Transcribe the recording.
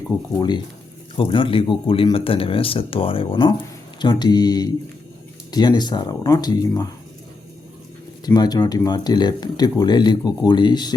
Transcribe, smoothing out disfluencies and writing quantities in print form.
ကိုကိုလေးဟုတ်ပြီနော်။4ကိုကိုလေးမတက်နေပဲဆက်သွားတယ်ပေါ့နော်ကျွန်တော်ဒီကနေစတာပေါ့နော်ဒီမှာကျွန်တော်ဒီမှာ1လဲ1ကိုလဲ4ကိုကိုလေး။